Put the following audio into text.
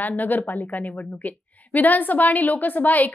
नगरपालिका निवडणुकीत. विधानसभा आणि लोकसभा.